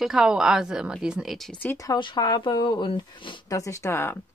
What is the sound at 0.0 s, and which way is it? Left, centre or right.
Speech, centre.